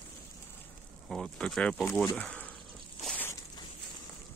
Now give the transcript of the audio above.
Вот такая погода.